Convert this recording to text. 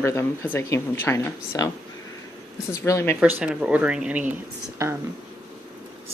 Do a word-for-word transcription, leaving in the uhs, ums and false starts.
Them because they came from China. So this is really my first time ever ordering any um,